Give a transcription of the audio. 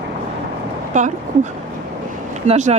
Парку. На жаль,